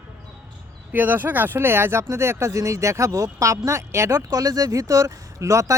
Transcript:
প্রিয় দর্শক, আসলে আজ আপনাদের একটা জিনিস দেখাবো। পাবনা এডওয়ার্ড কলেজের ভিতর লতা।